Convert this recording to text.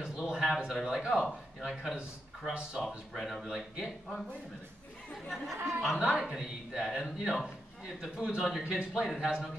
Little habits that I'd be like, oh, I cut his crusts off his bread, and I'd be like, yeah, oh, wait a minute. I'm not going to eat that. And, if the food's on your kid's plate, it has no